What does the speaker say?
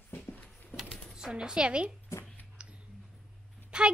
Så nu ser vi.